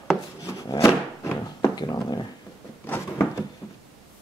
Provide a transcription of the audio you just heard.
Yeah, get on there.